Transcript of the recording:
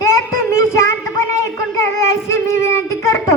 ते तुम्ही शांतपणे ऐकून घ्यावे अशी मी विनंती करतो.